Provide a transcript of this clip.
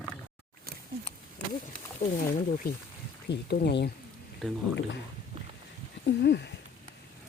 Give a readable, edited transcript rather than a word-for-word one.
ตัวใหญ่มันอยู่พี่ พี่ตัวใหญ่อะ ดึงออก ดึงออก